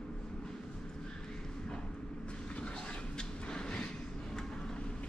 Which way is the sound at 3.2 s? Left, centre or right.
Left.